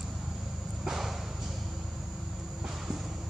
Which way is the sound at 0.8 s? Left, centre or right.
Centre.